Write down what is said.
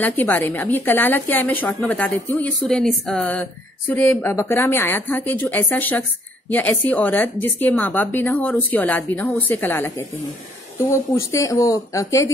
के बारे में। अब ये कलाला क्या है मैं शॉर्ट में बता देती हूँ। ये सूरह बकरा में आया था कि जो ऐसा शख्स या ऐसी औरत जिसके माँ बाप भी ना हो और उसकी औलाद भी ना हो, उससे कलाला कहते हैं। तो वो पूछते, वो कह।